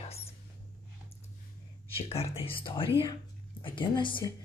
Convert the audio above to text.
Šį kartą istorija vadinasi.